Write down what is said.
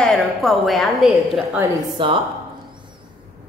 Qual é a letra? Olhem só.